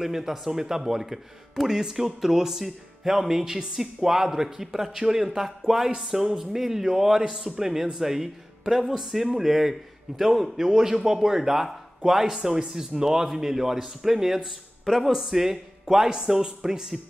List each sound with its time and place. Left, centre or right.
0.0 s speech: centre